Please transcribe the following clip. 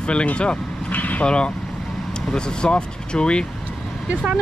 Filling छ, तर this is soft, chewy. त्यो सानो।